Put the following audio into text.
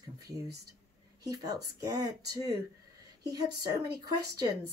Confused. He felt scared too. He had so many questions.